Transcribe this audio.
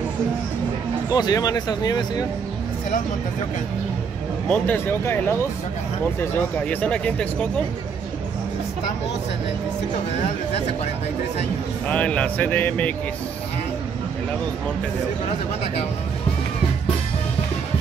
¿Cómo se llaman estas nieves, señor? Es helado Montes de Oca. ¿Montes de Oca, helados? Montes de Oca. ¿Y están aquí en Texcoco? Estamos en el Distrito Federal desde hace 43 años. Ah, en la CDMX. Helados Montes de Oca. Sí, pero haz de cuenta, cabrón.